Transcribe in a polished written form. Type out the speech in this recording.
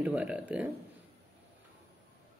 வராது.